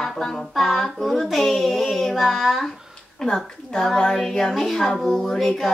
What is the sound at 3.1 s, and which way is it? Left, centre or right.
Speech, centre.